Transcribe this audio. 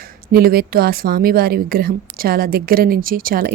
నిలువెత్తు ఆ స్వామివారి విగ్రహం చాలా దగ్గర నుంచి చాలా.